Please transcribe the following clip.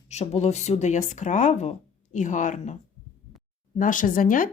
Щоб було всюди яскраво і гарно. Наше заняття.